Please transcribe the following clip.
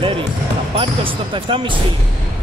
Θα πάρει το σούτ από τα 7,5.